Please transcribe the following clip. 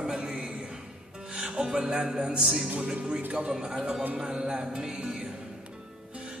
Family. Over land and sea, would the Greek government allow a man like me?